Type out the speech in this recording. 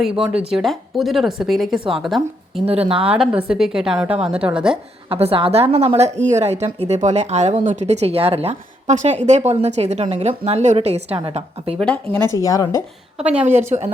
Reborn രുചിയുടെ പുതിയൊരു റെസിപ്പിയിലേക്ക് സ്വാഗതം. ഇന്നൊരു നാടൻ റെസിപ്പിയൊക്കെ ആയിട്ടാണ് കേട്ടോ വന്നിട്ടുള്ളത്. അപ്പോൾ സാധാരണ നമ്മൾ ഈ ഒരു ഐറ്റം ഇതേപോലെ അരവൊന്നും ഇട്ടിട്ട് ചെയ്യാറില്ല. പക്ഷേ ഇതേപോലെ ഒന്ന് ചെയ്തിട്ടുണ്ടെങ്കിലും നല്ലൊരു ടേസ്റ്റാണ് കേട്ടോ. അപ്പോൾ ഇവിടെ ഇങ്ങനെ ചെയ്യാറുണ്ട്. അപ്പോൾ ഞാൻ വിചാരിച്ചു.